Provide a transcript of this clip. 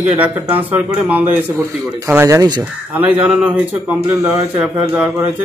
Doctor transfer করে মালদায় এসে ভর্তি করেছে। থানায় জানিয়েছো? থানায় জানানো হয়েছে, কমপ্লেন দেওয়া হয়েছে, এফআইআর দেওয়া করা হয়েছে।